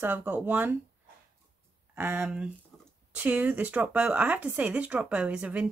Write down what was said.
So I've got one, two, this drop bow. I have to say this drop bow is a